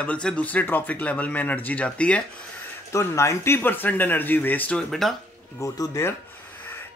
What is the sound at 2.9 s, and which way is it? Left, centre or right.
Speech, left.